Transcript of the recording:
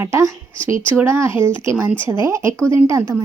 Sweets కూడా హెల్త్కి మంచిదే, ఎక్కువ తింటే అంత.